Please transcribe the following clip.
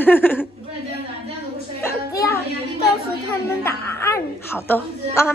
不要告诉他们答案。好的，让他。